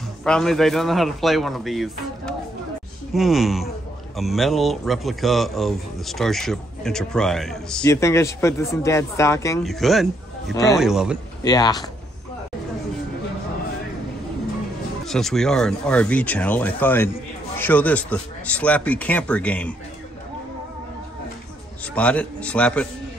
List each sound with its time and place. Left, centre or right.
0.2 s a man's voice: centre
10.8 s a man's voice: centre
11.4 s speech: centre
15.0 s a man's voice: centre
21.9 s a man's voice: centre